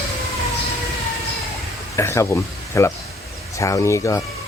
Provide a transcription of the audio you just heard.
อ่ะครับผมสำหรับ เช้านี้ก็